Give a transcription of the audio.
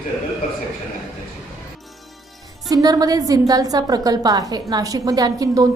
General perception आहे त्याची. सिन्नरमध्ये जिंदालचा प्रकल्प आहे. नाशिकमध्ये आणखी दोन.